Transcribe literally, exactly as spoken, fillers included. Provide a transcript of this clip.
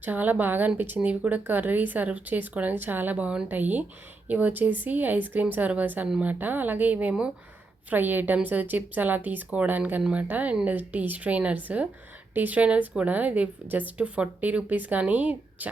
చాలా బాగా అనిపించింది. ఇవి కూడా కర్రీ సర్వ్ చేసుకోవడానికి చాలా బాగుంటాయి. ఇవి వచ్చేసి ice cream servers అనమాట. అలాగే ఇవేమో fry items, chips అలా తీసుకోవడానికి అనమాట. And tea strainers, tea strainers కూడా ఇది just forty rupees కానీ.